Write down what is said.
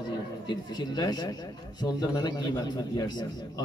Get fikirləş, sonda mənə qiymətini deyərsən.